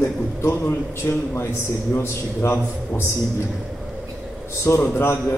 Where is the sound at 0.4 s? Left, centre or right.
Left.